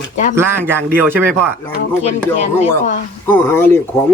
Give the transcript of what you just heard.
จับ ล่างอย่างเดียวใช่ไหมพ่อ ล่าง เอาเขียน เฮาบ่ได้เกี่ยว เขียน เฮาว่า ได้พ่อ เฮาหาเรื่องของ